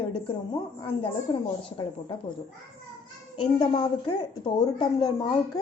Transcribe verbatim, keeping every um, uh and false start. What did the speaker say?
எடுக்கிறோமோ அந்த அளவுக்கு நம்ம உடச்சக்கடலை போட்டால் போதும். இந்த மாவுக்கு இப்போ ஒரு டம்ளர் மாவுக்கு.